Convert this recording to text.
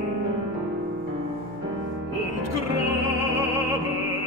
Und graben.